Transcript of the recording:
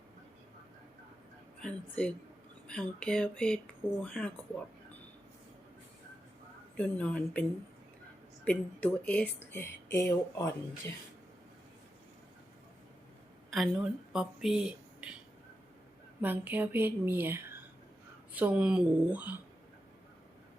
พันศึกบางแก้วเพศผู้5 ขวบ ดูนอนเป็นตัวเอสเลยเอวอ่อนจ้ะ อันนู้นป๊อปปี้ บางแก้วเพศเมีย ทรงหมูค่ะ